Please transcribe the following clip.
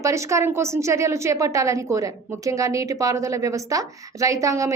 పరిష్కారం కోసం చర్యలు చేపట్టాలని కోరారు. ముఖ్యంగా నీటిపారుదల వ్యవస్థ రైతాంగం.